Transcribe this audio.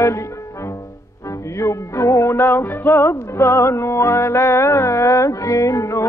يبدون صدا ولكن.